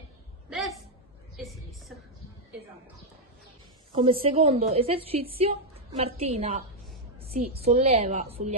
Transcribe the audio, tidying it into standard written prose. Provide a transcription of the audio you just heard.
Destra e sinistra. Esatto. Come secondo esercizio Martina si solleva sugli